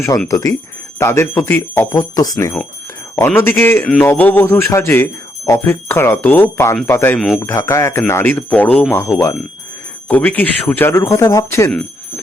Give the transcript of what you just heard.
সন্ততি, তাদের প্রতি অপত্য স্নেহ। অন্যদিকে নববধূ সাজে অপেক্ষারত পান পাতায় মুখ ঢাকা এক নারীর পরম আহ্বান। কবি কি সুচারুর কথা ভাবছেন?